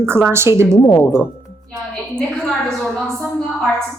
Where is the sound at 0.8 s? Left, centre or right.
Left.